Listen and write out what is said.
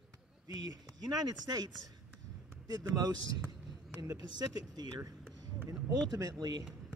The United States did the most in the Pacific Theater and ultimately